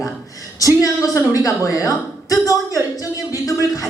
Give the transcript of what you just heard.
중요한 것은 우리가 뭐예요? 뜨거운 열정의 믿음을